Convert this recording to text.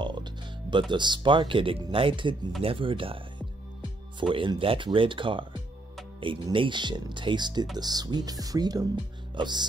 But the spark it ignited never died. For in that red car, a nation tasted the sweet freedom of.